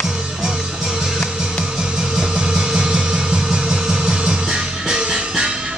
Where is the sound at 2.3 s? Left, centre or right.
Centre.